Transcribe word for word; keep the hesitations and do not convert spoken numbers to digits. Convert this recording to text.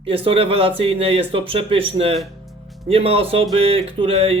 Jest to rewelacyjne, jest to przepyszne. Nie ma osoby, której